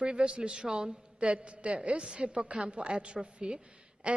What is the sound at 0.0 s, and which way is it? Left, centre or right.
A woman's voice, right.